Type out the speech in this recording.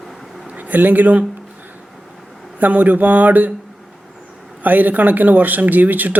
അല്ലെങ്കിലും നാം ഒരുപാട് ആയിരക്കണക്കിന് വർഷം ജീവിച്ചിട്ട്.